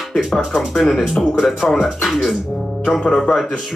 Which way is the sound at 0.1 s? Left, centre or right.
Centre.